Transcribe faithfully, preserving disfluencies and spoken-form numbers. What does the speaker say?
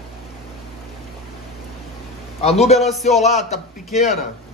Anúbia lanceolata, pequena.